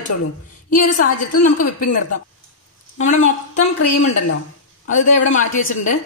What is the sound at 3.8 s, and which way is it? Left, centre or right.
Speech, left.